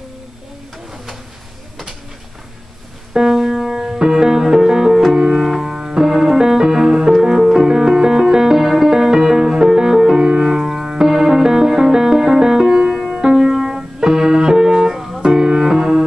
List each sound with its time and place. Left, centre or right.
3.1 s music: centre
5.1 s music: centre
5.6 s piano: centre
7.6 s music: centre
10.2 s music: right
10.5 s music: centre
15.2 s music: centre